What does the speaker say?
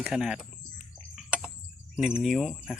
ขนาด 1 นิ้วนะ